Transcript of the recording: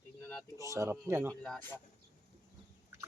Tignan natin kung anong Sarap niya, no? magiging lasa.